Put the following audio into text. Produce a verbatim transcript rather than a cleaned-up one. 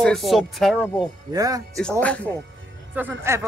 It's sub terrible. Yeah, it's, it's awful. Doesn't ever.